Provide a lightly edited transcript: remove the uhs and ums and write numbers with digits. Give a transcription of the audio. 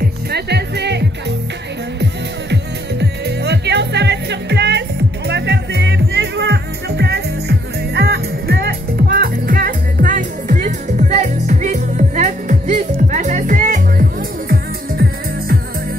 Pas chassé. Ok, on s'arrête sur place. On va faire des pieds joints sur place. 1, 2, 3, 4, 5, 6, 7, 8, 9, 10. Pas chassé.